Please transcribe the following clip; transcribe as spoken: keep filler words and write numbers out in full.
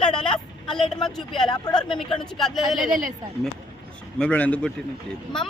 మాట్లాడాలి, ఆ లెటర్ మాకు చూపించాలి. అప్పటి వరకు మేము ఇక్కడ నుంచి కదలేదు. లేదు సార్. మిమ్మల్ని ఎందుకు కొట్టింది? మమ్మల్ని.